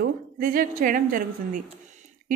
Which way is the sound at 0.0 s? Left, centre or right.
Right.